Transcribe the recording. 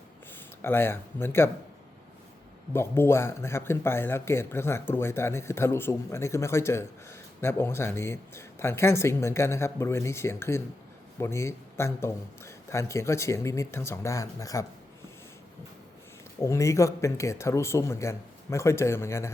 อะไรอ่ะเหมือนกับ บอกบัวนะครับขึ้นไปแล้วเกศลักษณะกรวยแต่อันนี้คือทะลุซุ้มอันนี้คือไม่ค่อยเจอ นะครับองค์ลักษณะนี้ฐานแข้งสิงเหมือนกันนะครับ บริเวณนี้เฉียงขึ้น บนนี้ตั้งตรงฐานเขียงก็เฉียงนิดๆทั้งสองด้านนะครับ องค์นี้ก็เป็นเกศทะลุซุ้มเหมือนกัน ไม่ค่อยเจอเหมือนกันนะครับ